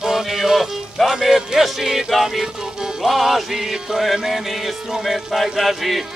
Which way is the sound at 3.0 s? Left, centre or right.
Centre.